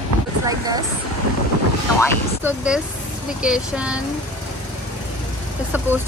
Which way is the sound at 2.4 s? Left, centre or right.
Centre.